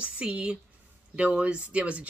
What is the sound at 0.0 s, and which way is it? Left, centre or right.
Speech, right.